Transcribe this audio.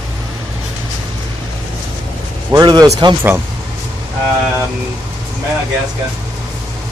Where do those come from? Madagascar.